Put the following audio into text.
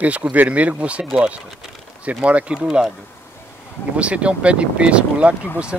Pêssego vermelho que você gosta. Você mora aqui do lado. E você tem um pé de pêssego lá que você